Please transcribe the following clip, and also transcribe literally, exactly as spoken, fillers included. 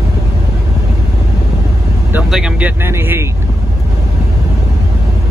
Don't think I'm getting any heat.